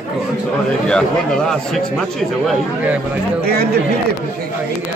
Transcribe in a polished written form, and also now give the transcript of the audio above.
Yeah. They've won the last 6 matches away. Yeah, but I still. They're undefeated for 6.